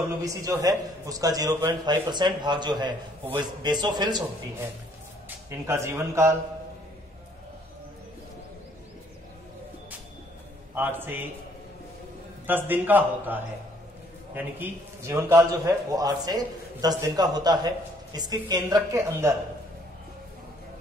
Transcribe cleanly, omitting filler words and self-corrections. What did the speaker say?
WBC जो है उसका 0.5% भाग जो है वो बेसोफिल्स होती है। इनका जीवन काल 8 से 10 दिन का होता है, यानी कि जीवन काल जो है वो 8 से 10 दिन का होता है। इसके केंद्रक के अंदर।